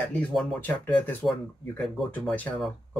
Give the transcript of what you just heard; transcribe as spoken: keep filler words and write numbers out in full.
At least one more chapter. This one you can go to my channel.